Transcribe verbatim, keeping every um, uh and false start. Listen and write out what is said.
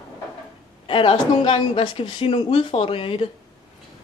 Er der også nogle gange, hvad skal vi sige, nogle udfordringer i det?